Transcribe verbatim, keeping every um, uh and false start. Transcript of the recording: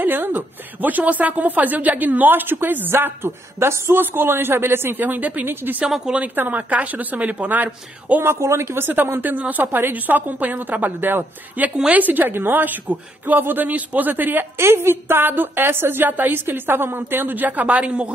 Olhando. Vou te mostrar como fazer o diagnóstico exato das suas colônias de abelhas sem ferrão, independente de ser uma colônia que está numa caixa do seu meliponário ou uma colônia que você está mantendo na sua parede só acompanhando o trabalho dela. E é com esse diagnóstico que o avô da minha esposa teria evitado essas jataís que ele estava mantendo de acabarem morrendo.